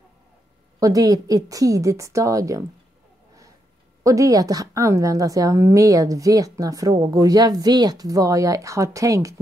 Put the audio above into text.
Och det är i ett tidigt stadium. Och det är att använda sig av medvetna frågor. Jag vet vad jag har tänkt.